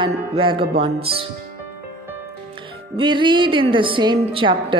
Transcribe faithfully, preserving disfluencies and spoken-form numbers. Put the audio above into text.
And vagabonds. We read in the same chapter.